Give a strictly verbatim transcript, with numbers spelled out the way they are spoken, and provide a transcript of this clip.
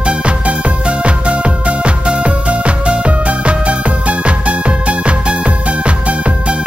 (no speech)